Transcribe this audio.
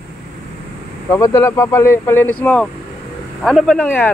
Papadala, palinis mo. Ano ba nangyari?